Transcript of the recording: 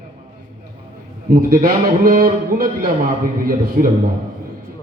মুর্দেগান অকলর গুনা কিলা মাফ অইবো ইয়া রাসূলুল্লাহ?